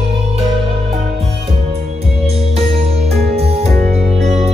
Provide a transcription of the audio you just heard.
(no speech)